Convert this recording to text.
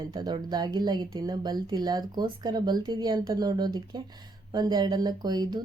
ಅಂತ ದೊಡ್ಡದಾಗಿಲ್ಲಾಗಿತ್ತು, ಇನ್ನೂ ಬಲ್ತಿಲ್ಲ. ಅದಕ್ಕೋಸ್ಕರ ಬಲ್ತಿದೆಯಾ ಅಂತ ನೋಡೋದಕ್ಕೆ ಒಂದೆರಡನ್ನು ಕೊಯ್ದು.